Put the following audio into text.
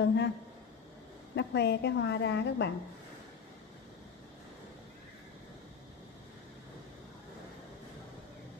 Ha. Nó khoe cái hoa ra các bạn.